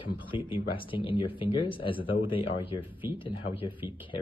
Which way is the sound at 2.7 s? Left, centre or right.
Centre.